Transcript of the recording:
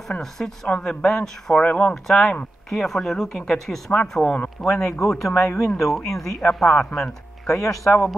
Often sits on the bench for a long time, carefully looking at his smartphone when I go to my window in the apartment. Kai aš savo.